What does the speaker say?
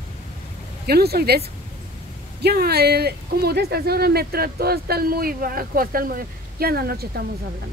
Yo no soy de eso. Ya, como de estas horas me trató hasta el muy bajo, hasta el muy... Ya en la noche estamos hablando.